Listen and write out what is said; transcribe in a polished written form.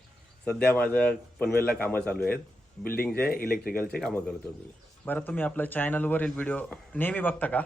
सध्या माझं पनवेलला कामं चालू आहेत, बिल्डिंगचे इलेक्ट्रिकलचे कामं करतो मी. बरं, तुम्ही आपल्या चॅनलवरील व्हिडिओ नेहमी बघता का?